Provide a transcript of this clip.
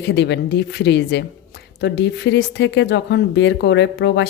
রেখে দিবেন ডিপ ফ্রিজে। তো ডিপ ফ্রিজ থেকে যখন বের করে প্রবাসী।